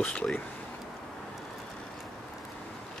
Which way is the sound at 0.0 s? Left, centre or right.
Centre.